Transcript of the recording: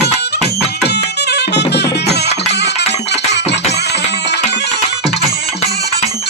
(no speech)